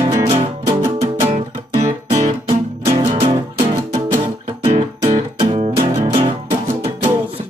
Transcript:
(no speech)